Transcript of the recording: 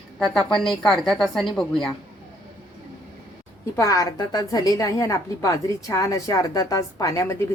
तर आता आपण एक अर्धा तासाने बघूया. ही पहा, अर्धा तास झालेला आहे आणि आपली बाजरी छान अशी अर्धा तास पाण्यामध्ये.